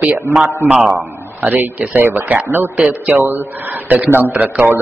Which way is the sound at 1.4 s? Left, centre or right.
Right.